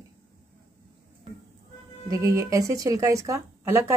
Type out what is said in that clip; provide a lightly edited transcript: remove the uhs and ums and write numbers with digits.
देखिए ये ऐसे छिलका इसका अलग।